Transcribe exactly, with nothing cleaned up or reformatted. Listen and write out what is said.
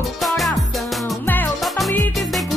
O coração, é o Total Mix, vem.